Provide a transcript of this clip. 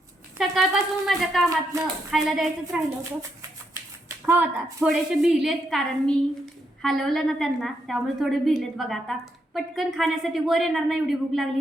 सकाळपासून माझ्या कामातलं खायला द्यायचंच राहिलं होतं. खाऊ आता. थोडेसे भिलेत, कारण मी हलवलं ना त्यांना, त्यामुळे थोडे भिलेत. बघा आता पटकन खाण्यासाठी वर येणार नाही, एवढी भूक लागली.